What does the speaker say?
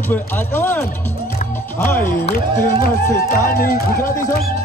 આ કમાન હાય રુત મસ્તાની. ગુજરાતી છો?